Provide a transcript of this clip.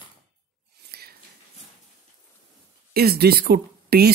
इस डिश को टी।